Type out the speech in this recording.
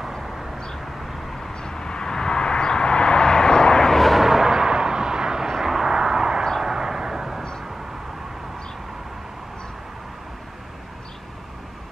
(no speech)